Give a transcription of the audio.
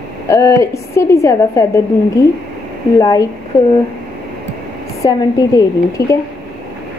इससे भी ज़्यादा फेदर दूंगी, लाइक 70 दे रही हूँ, ठीक है।